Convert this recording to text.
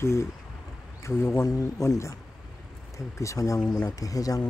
교육원 원장, 태극기 선양문학회 회장.